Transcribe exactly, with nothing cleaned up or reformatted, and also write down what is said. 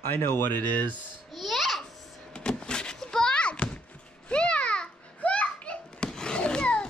I know what it is. Yes! Spot! Yeah!